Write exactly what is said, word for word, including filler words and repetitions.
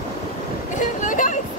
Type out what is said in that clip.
Look how he's